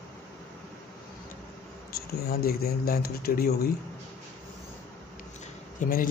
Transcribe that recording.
चलो यहाँ देखते हैं, लाइन थोड़ी टेढ़ी हो गई। ये मैंने।